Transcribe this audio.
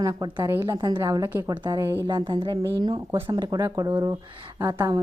ಕೊಡ್ತಾರೆ, ಇಲ್ಲ ಅಂತಂದರೆ ಅವಲಕ್ಕಿ ಕೊಡ್ತಾರೆ, ಇಲ್ಲ ಅಂತಂದರೆ ಮೇಯ್ನು ಕೋಸಂಬರಿ ಕೂಡ ಕೊಡೋರು. ತಾವು.